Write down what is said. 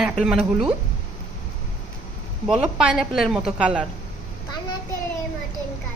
Apple মানে হলুদ। বলো পাইনঅ্যাপেলের মতো কালার। পাইনাপেলের মতন।